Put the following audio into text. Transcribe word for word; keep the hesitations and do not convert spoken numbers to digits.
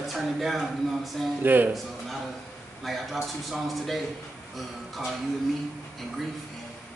Turn it down, you know what I'm saying? Yeah. So a lot of, like I dropped two songs today, uh, called You and Me and Grief, and.